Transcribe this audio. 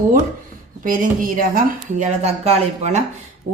பெருஞ்சீரகம், இங்கே தக்காளி பழம்.